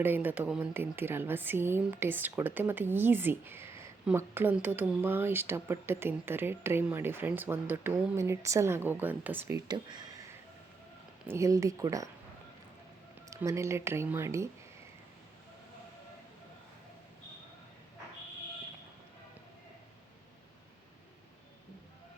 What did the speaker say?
ಹೊರಗಡೆಯಿಂದ ತೊಗೊಂಬಂದು ತಿಂತೀರಲ್ವ, same taste ಕೊಡುತ್ತೆ ಮತ್ತು ಈಸಿ. ಮಕ್ಕಳಂತೂ ತುಂಬ ಇಷ್ಟಪಟ್ಟು ತಿಂತಾರೆ. ಟ್ರೈ ಮಾಡಿ ಫ್ರೆಂಡ್ಸ್, ಒಂದು 2 ಮಿನಿಟ್ಸಲ್ಲಿ ಆಗೋಗೋಂಥ ಸ್ವೀಟು, ಹೆಲ್ದಿ ಕೂಡ. ಮನೆಯಲ್ಲೇ ಟ್ರೈ ಮಾಡಿ.